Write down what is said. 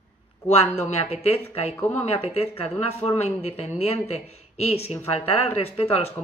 cuando me apetezca y como me apetezca, de una forma independiente y sin faltar al respeto a los